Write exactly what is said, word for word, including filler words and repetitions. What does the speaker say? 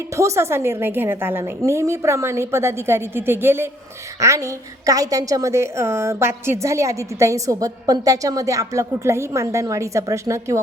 ठोस असा निर्णय घेण्यात आला नाही. नेहमीप्रमाणे पदाधिकारी तिथे गेले आणि काय त्यांच्यामध्ये बातचीत झाली आदितीताईंसोबत, पण त्याच्यामध्ये आपला कुठलाही मानधनवाढीचा प्रश्न किंवा.